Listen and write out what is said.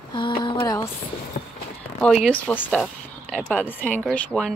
What else? Oh, useful stuff. I bought these hangers, one